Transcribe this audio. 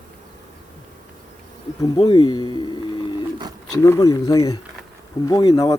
분봉이 지난번 영상에 분봉이 나왔.